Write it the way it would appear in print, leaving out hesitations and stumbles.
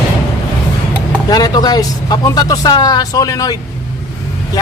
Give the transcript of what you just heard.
Yan ito guys, papunta to sa solenoid.